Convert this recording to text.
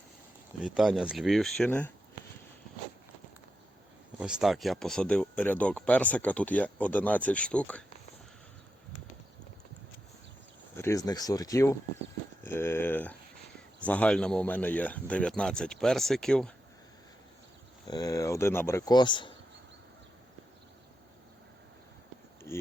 Вітання з Львівщини. Ось так я посадив рядок персика. Тут є 11 штук різних сортів. В загальному у мене є 19 персиків, один абрикос.